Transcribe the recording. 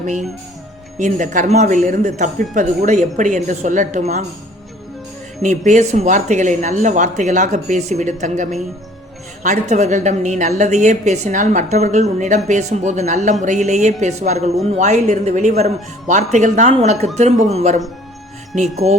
இந்த கர்மாவிலிருந்து தப்பிப்பது கூட எப்படி என்று சொல்லட்டுமா? நீ பேசும் வார்த்தைகளை நல்ல வார்த்தைகளாக பேசிவிடு தங்கமே. அடுத்தவர்களிடம் நீ நல்லதையே பேசினால் மற்றவர்கள் உன்னிடம் பேசும்போது நல்ல முறையிலேயே பேசுவார்கள். உன் வாயிலிருந்து வெளிவரும் வார்த்தைகள் தான் உனக்கு திரும்பவும் வரும். நீ